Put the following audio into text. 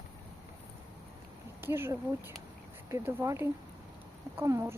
Які живуть в підвалі у каморці.